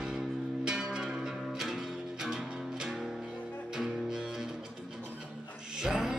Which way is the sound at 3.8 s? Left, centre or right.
Centre.